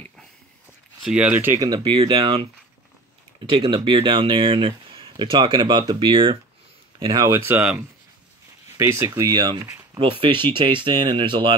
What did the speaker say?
So yeah, they're taking the beer down. They're taking the beer down there, and they're talking about the beer and how it's basically real fishy tasting, and there's a lot